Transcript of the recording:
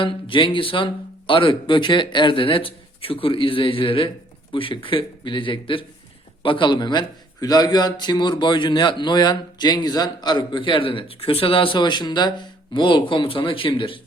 Cengiz Han, Arık Böke, Erdenet. Çukur izleyicileri bu şıkkı bilecektir. Bakalım hemen. Hülagü Han, Timur, Boycu Noyan, Cengiz Han, Arık Böke, Erdenet. Köse Dağı Savaşı'nda Moğol komutanı kimdir?